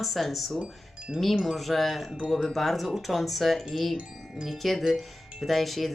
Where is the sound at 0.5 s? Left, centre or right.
Right.